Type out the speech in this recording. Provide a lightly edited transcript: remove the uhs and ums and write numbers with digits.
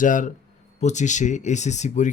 2025-এ SSC পরীক্ষা।